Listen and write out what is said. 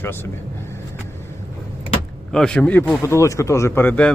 Що собі. В общем, і по потолочку теж перейдемо.